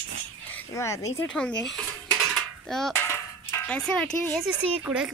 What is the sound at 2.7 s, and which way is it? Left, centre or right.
Speech, centre.